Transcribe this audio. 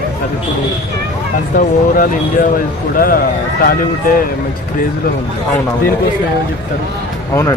అది ఇప్పుడు అంతా overall India wise కూడా టాలీవుడ్డే మంచి క్రేజ్లో ఉంది. అవునవును. దీనికోసం ఏమని చెప్తారు? అవునండి.